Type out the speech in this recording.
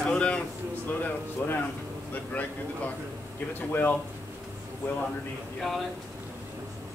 Slow down, slow down. Slow down. Let Greg do the talking. Give it to Will. Will underneath you. Got it.